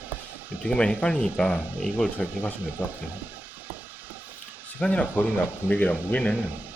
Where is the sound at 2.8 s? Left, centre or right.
Right.